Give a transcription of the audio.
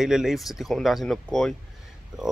Hele leven zit hij gewoon daar in een kooi.